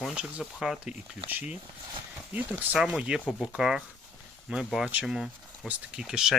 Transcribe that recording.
Телефончик запхати і ключі. І так само є по боках, ми бачимо ось такі кишені.